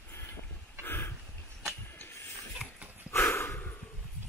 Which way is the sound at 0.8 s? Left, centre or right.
Left.